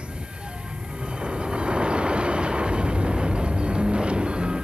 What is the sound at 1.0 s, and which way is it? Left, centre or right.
Vehicle, right.